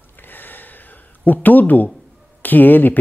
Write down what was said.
O tudo que ele